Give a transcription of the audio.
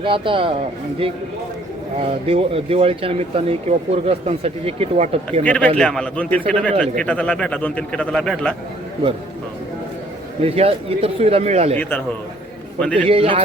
आता म्हणजे दिवाळीच्या निमित्ताने किंवा पूरग्रस्तांसाठी जे किट वाटप करण्यात किट भेटले आले, ते आम्हाला, 2-3 किट भेटला. सगळं मिळाले का? किटाचा लाभ भेटला, 2-3 किटाचा लाभ भेटला. बरं. हो. म्हणजे ह्या इतर सुविधा मिळाल्या? इतर हो, पण पण हे.